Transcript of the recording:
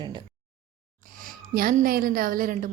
ഞാൻ എന്തായാലും രാവിലെ 2